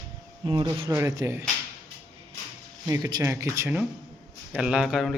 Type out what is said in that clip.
మూడో ఫ్లోర్ అయితే మీకు కిచెను ఎల్లాకారంలో.